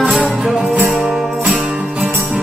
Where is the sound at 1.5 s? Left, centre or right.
Right.